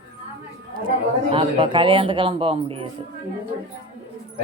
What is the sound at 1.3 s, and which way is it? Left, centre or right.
Speech, centre.